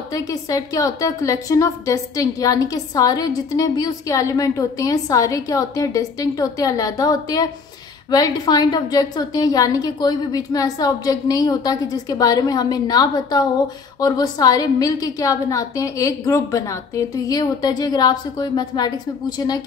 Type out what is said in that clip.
होता है कि सेट क्या होता है? Collection of distinct, यानी कि सारे जितने भी उसके एलिमेंट होते हैं सारे क्या होते हैं? डिस्टिंक्ट होते हैं, अलहदा होते हैं। Well defined objects होते हैं, यानी कि कोई भी बीच में ऐसा ऑब्जेक्ट नहीं होता कि जिसके बारे में हमें ना पता हो, और वो सारे मिल के क्या बनाते हैं? एक ग्रुप बनाते हैं। तो ये होता है जी। अगर आपसे कोई मैथमेटिक्स में पूछे ना।